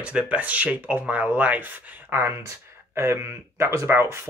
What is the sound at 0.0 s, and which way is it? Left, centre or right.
Speech, centre.